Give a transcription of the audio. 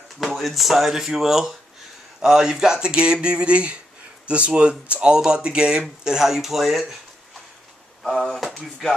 Little inside, if you will. You've got the game DVD. This one's all about the game and how you play it. We've got